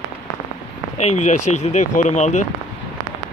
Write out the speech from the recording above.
En güzel şekilde korumalı.